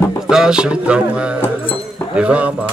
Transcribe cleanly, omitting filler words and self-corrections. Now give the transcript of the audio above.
Chita, chita mwen, dévan.